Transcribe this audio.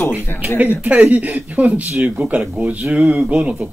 みたいな。大体45から55のとこ。